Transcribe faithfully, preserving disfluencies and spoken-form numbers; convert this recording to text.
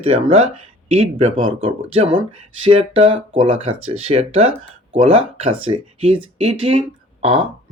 আমরা ইট ব্যবহার করব। যেমন, সে একটা কলা খাচ্ছে। সে একটা কলা খাচ্ছে। He is eating a.